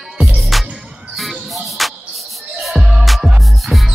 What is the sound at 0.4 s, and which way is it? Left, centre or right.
Music, centre.